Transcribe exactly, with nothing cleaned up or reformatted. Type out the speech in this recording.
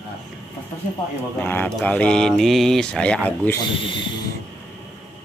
Nah, kali ini saya Agus.